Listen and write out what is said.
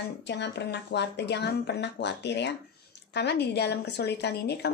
Jangan pernah khawatir, jangan pernah khawatir ya. Karena di dalam kesulitan ini kamu